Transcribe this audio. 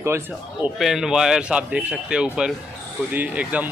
Because open wires आप देख सकते हो ऊपर खुद ही एकदम।